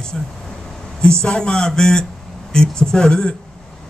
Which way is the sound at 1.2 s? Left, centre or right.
Centre.